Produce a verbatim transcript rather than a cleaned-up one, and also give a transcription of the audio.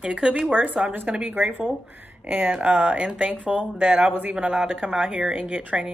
It could be worse, so I'm just gonna be grateful and, uh, and thankful that I was even allowed to come out here and get training.